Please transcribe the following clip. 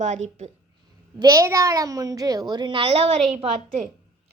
பாதிப்பு. வேதாளம் ஒன்று ஒரு நல்லவரை பார்த்து,